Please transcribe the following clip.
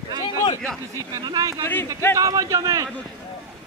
Ne engedjétek középen, ne engedjétek, ki támadja meg!